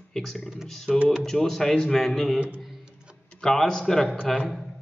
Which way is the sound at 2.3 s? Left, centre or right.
Right.